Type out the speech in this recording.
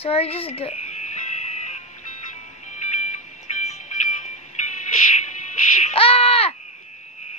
Sorry, just go. Ah!